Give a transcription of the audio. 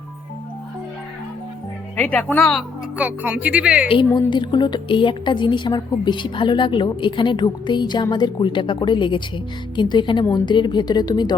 এই দেখো না, খামচি দিবে। এই মন্দিরগুলোর এই একটা জিনিস আমার খুব বেশি ভালো লাগলো, এখানে ঢুকতেই যা আমাদের 20 টাকা করে লেগেছে, কিন্তু এখানে মন্দিরের ভেতরে তুমি